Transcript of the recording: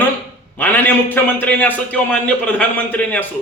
म्हणून माननीय मुख्यमंत्र्यांनी असो किंवा माननीय प्रधानमंत्र्यांनी असो.